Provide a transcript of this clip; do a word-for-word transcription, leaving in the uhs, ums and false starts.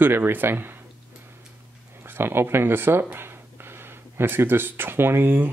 Everything. So I'm opening this up. I'm gonna see what this twenty.